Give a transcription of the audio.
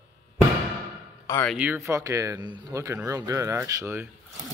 All right, you're fucking looking real good, actually.